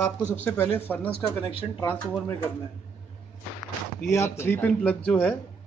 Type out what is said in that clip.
आपको सबसे पहले फर्नेस का कनेक्शन ट्रांसफार्मर में करना है। ये आप 3 पिन प्लग जो है।